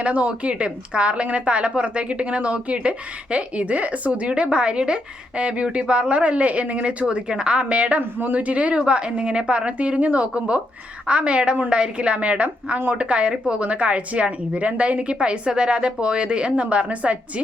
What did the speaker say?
നോക്കിയിട്ട് കാറിലിങ്ങനെ തല പുറത്തേക്കിട്ട് ഇങ്ങനെ നോക്കിയിട്ട്, ഇത് സുധിയുടെ ഭാര്യയുടെ ബ്യൂട്ടി പാർലർ അല്ലേ എന്നിങ്ങനെ ചോദിക്കണം. ആ മേഡം 320 രൂപ എന്നിങ്ങനെ പറഞ്ഞ് തിരിഞ്ഞു നോക്കുമ്പോൾ ആ മേഡം ഉണ്ടായിരിക്കില്ല. ആ മേഡം അങ്ങോട്ട് കയറി പോകുന്ന കാഴ്ചയാണ്. ഇവരെന്താ എനിക്ക് പൈസ തരാതെ പോയത് എന്നും പറഞ്ഞ് സച്ചി.